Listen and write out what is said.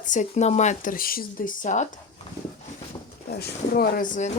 На метр 60. Теж прорезинена.